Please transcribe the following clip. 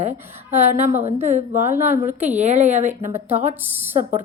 நம்ம வந்து வாழ்நாள் முழுக்க ஏழையாகவே நம்ம தாட்ஸை.